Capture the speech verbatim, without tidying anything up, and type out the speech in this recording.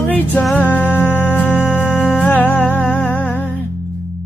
ให้เธอ